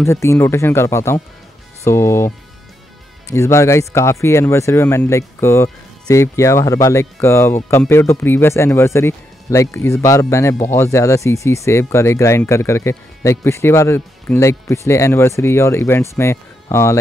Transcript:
से 3 रोटेशन कर पाता हूँ। सो इस बार गाइस काफ़ी एनिवर्सरी में मैंने लाइक सेव किया हर बार, like compare to previous anniversary like इस बार मैंने बहुत ज़्यादा सीसी सेव करे ग्राइंड कर करके। लाइक पिछली बार लाइक पिछले एनिवर्सरी और इवेंट्स में।